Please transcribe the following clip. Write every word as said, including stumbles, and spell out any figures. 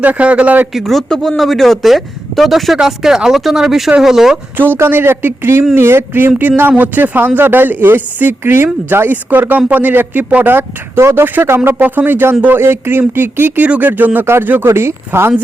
দেখা গেল একটি গুরুত্বপূর্ণ ভিডিওতে। তো দর্শক, আজকের আলোচনার বিষয় হলো চুলকানির একটি ক্রিম নিয়ে। ক্রিমটির নাম হচ্ছে ফানজাডাইল এইচসি ক্রিম, যা স্কোয়ার কোম্পানির একটি প্রোডাক্ট। তো দর্শক, আমরা প্রথমেই জানবো এই ক্রিমটি কি কি রোগের জন্য কার্যকরী। ফানজি।